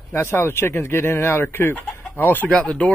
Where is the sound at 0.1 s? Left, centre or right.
Left.